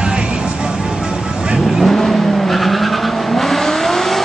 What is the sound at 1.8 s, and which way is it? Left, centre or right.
Vehicle, centre.